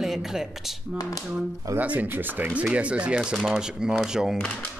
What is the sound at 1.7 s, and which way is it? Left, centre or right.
Speech, right.